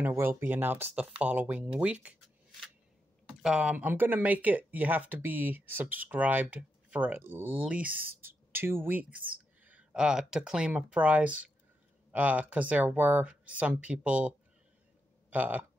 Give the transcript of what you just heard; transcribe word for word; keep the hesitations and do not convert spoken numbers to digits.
Will be announced the following week. Um, I'm gonna make it, you have to be subscribed for at least two weeks uh, to claim a prize, uh, 'cause there were some people uh,